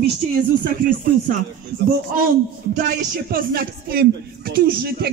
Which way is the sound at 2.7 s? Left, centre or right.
Right.